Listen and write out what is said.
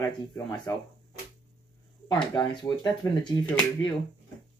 Got G Fuel myself. Alright guys, well that's been the G Fuel review.